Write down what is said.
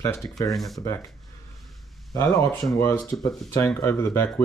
plastic fairing at the back. The other option was to put the tank over the back